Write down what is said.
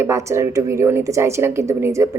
বাচ্চারা একটু ভিডিও নিতে চাইছিলাম, কিন্তু নিজে।